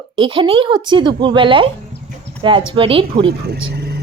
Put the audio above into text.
এখানেই হচ্ছে দুপুরবেলায় রাজবাড়ির ভুরিভোজ।